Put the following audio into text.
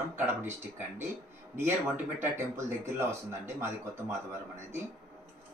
Kadapa district అండి. Near Vontimitta temple దగ్గరలో వస్తుందండి మాది కొత్త మాధవరం అనేది.